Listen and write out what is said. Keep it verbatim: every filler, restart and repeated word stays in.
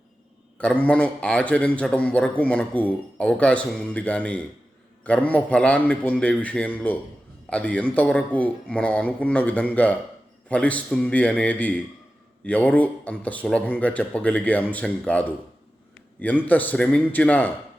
కర్మను ఆచరించటం వరకు మనకు అవకాశం ఉంది, కానీ కర్మ ఫలాన్ని పొందే విషయంలో అది ఎంతవరకు మనం అనుకున్న విధంగా ఫలిస్తుంది అనేది ఎవరు అంత సులభంగా చెప్పగలిగే అంశం కాదు. ఎంత శ్రమించినా.